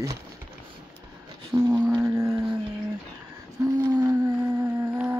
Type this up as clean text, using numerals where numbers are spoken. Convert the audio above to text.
Smarty. Smarty.